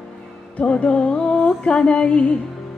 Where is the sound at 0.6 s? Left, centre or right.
Left.